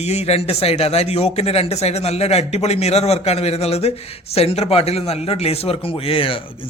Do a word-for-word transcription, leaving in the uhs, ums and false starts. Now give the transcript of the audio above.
ഈ രണ്ട് സൈഡ്, അതായത് യോക്കിന്റെ രണ്ട് സൈഡ് നല്ലൊരു അടിപൊളി മിറർ വർക്കാണ് വരുന്നുള്ളത്. സെന്റർ പാർട്ടിൽ നല്ലൊരു ലേസ് വർക്കും.